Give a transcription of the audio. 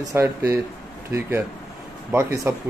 Side पे, ठीक है, बाकी सब।